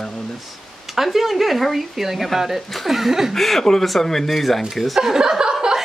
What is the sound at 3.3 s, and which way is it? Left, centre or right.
Speech, centre.